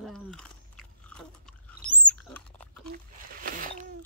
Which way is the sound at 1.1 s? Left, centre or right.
Centre.